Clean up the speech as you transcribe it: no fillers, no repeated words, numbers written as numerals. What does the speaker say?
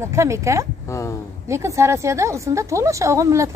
Kam ekan. Lekin Sarasiyada usunda to'la shu afg'on millatlar.